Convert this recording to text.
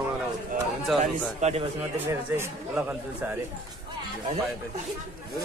हुन्छ। 40 काटेपछि मात्रै मेरो चाहिँ लगन तुल्छ अरे। होइन?